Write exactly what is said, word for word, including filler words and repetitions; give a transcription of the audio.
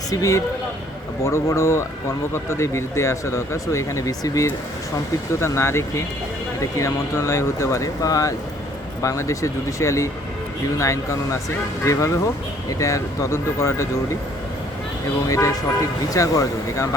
বিসিবির বড় বড় কর্মকর্তাদের বিরুদ্ধে আসা দরকার। সো এখানে বিসিবির সম্পৃক্ততা না রেখে এটা ক্রীড়া মন্ত্রণালয় হতে পারে বা বাংলাদেশের জুডিশিয়ালি বিভিন্ন আইনকানুন আছে, যেভাবে হোক এটার তদন্ত করাটা জরুরি এবং এটার সঠিক বিচার করা জরুরি, কারণ।